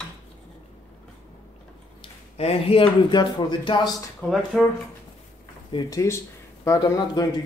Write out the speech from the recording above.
And here we've got for the dust collector, here it is, but I'm not going to